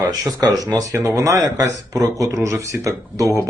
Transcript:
Що скажеш, у нас є новина якась, про котру вже всі так довго.